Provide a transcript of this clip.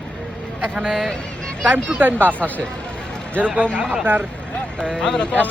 এখানে time to time বাস আসে, যেরকম আপনার।